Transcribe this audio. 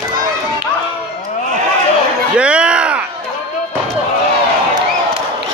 Yeah!